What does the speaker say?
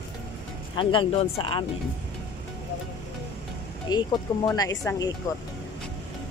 Hanggang doon sa amin. Iikot ko muna isang ikot.